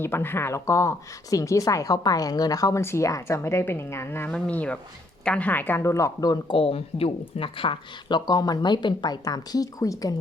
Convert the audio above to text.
มีปัญหาแล้วก็สิ่งที่ใส่เข้าไปเงินเข้าบัญชีอาจจะไม่ได้เป็นอย่างนั้นนะ มันมีแบบการหายการโดนหลอกโดนโกงอยู่นะคะ แล้วก็มันไม่เป็นไปตามที่คุยกัน